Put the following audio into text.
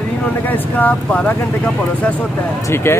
होने का इसका 12 घंटे का प्रोसेस होता है। ठीक है।